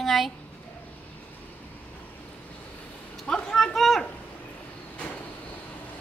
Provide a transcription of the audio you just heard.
ยังไง รสชาติก็